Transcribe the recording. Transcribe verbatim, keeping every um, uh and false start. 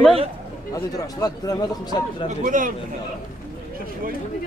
هذا يديروا عشرة دراهم، هذا خمسة دراهم.